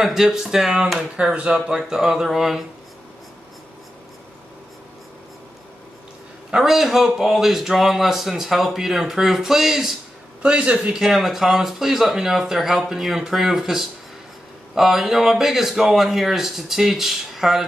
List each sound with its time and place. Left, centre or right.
0.0 s speech: centre
6.5 s speech: centre
10.4 s speech: centre
11.0 s speech: centre